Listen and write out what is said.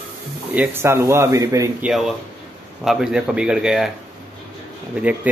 एक साल हुआ अभी रिपेयरिंग किया हुआ, वापस देखो बिगड़ गया है। अभी देखते।